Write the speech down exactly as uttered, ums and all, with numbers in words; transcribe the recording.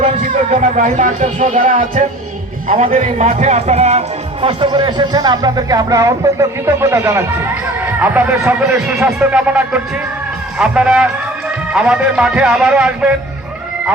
প্রধান শিক্ষক জনাব রাহিমা আক্তার সহ যারা আছেন আমাদের এই মাঠে, আপনারা কষ্ট করে এসেছেন, আপনাদেরকে আমরা অত্যন্ত কৃতজ্ঞতা জানাচ্ছি। আপনাদের সকলের সুস্বাস্থ্য কামনা করছি। আপনারা আমাদের মাঠে আবারও আসবেন।